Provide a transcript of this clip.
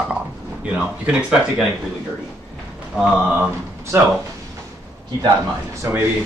On. You know, you can expect it getting really dirty. So keep that in mind. So maybe